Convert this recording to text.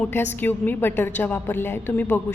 मोठ्याच cube मी बटरच्या वापरल्या आहे, तुम्ही बघू.